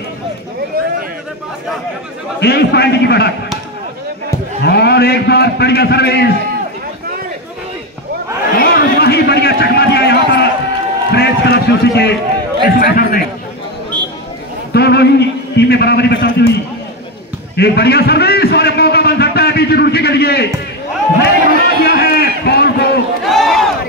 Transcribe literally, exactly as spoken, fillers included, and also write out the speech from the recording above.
एक पॉइंट की बढ़त और एक बार बढ़िया सर्विस और उतना ही बढ़िया चकमा दिया यहाँ पर फ्रेंड्स क्लब सुसी के स्मैशर ने। दोनों ही टीमें बराबरी पर चलती हुई। एक बढ़िया सर्विस और एक मौका बन सकता है पीजी रुड़की के लिए, लेकिन उड़ा दिया है बॉल को।